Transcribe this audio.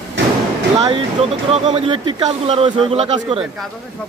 Light যত রকম electric কাজগুলো রয়েছে ওইগুলা কাজ করেন? কাজ আছে সব।